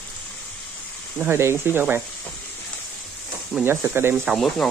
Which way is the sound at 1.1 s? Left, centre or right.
Centre.